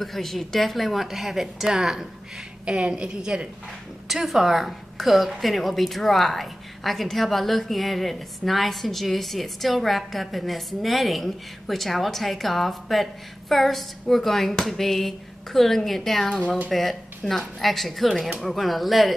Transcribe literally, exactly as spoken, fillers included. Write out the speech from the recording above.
Because you definitely want to have it done. And if you get it too far cooked, then it will be dry. I can tell by looking at it, it's nice and juicy. It's still wrapped up in this netting, which I will take off. But first, we're going to be cooling it down a little bit. Not actually cooling it, we're gonna let it